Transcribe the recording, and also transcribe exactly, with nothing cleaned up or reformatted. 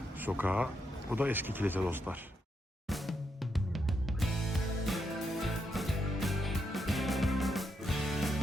Sokağı. Bu da eski kilise dostlar.